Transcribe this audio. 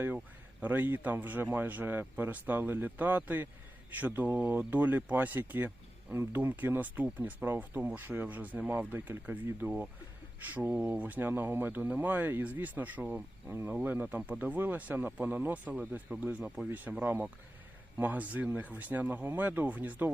Раї там вже майже перестали літати. Щодо долі пасіки, думки наступні. Справа в тому, що я вже знімав декілька відео, що весняного меду немає. І звісно, що Олена там подивилася, понаносили десь приблизно по 8 рамок магазинних весняного меду. В гніздо.